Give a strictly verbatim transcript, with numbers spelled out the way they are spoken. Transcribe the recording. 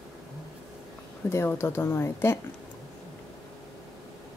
筆を整えて。